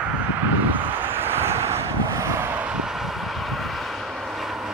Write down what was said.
(no speech)